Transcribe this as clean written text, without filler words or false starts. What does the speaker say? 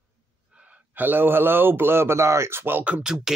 Hello, hello, Bourbonites. Welcome to